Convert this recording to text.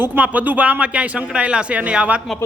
ટૂંકમાં પદુભા આમાં ક્યાંય સંકળાયેલા છે અને આ વાતમાં.